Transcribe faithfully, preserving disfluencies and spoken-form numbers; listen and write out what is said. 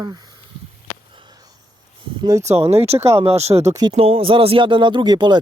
No i co? No i czekamy, aż dokwitną. Zaraz jadę na drugie pole.